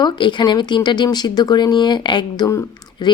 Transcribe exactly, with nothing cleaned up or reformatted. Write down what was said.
এখানে আমি তিনটা ডিম সিদ্ধ করে নিয়ে একদম।